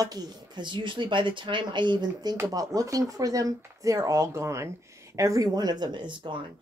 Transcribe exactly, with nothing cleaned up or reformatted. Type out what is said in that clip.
Lucky, because usually by the time I even think about looking for them, they're all gone. Every one of them is gone.